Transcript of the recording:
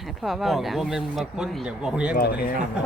ให้พ่อเว้าดัง พ่อก็บ่แม่นบางคนอยากเว้าแฮง เว้าแฮง